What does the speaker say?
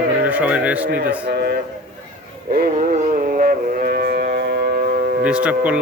সবাই রেস্ট নিতেছে, ডিস্টার্ব করলাম।